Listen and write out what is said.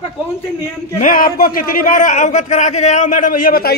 कौन से नियम के मैं आपको कितनी बार अवगत करा के गया हूँ मैडम, ये बताइए।